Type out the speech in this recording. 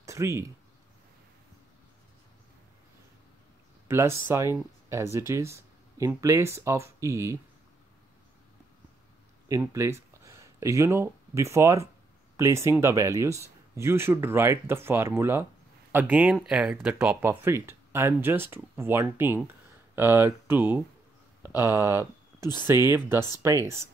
3 plus sign as it is. In place of E, in place, you know, before placing the values, you should write the formula again at the top of it. I'm just wanting to save the space.